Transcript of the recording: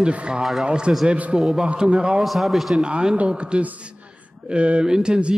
Frage. Aus der Selbstbeobachtung heraus habe ich den Eindruck des intensiven